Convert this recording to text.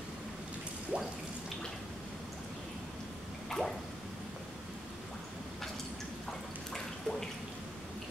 (no speech)